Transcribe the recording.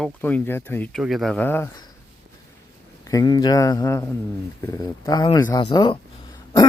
자곡동 이제 하여튼 이쪽에다가 굉장한 그 땅을 사서.